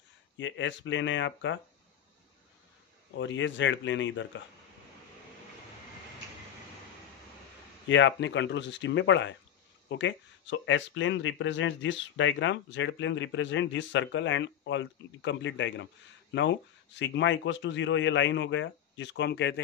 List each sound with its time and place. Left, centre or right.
0.4 s speech: left
3.2 s speech: left
7.9 s speech: left